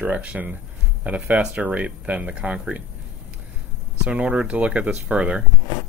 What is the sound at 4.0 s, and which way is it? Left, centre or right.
Speech, centre.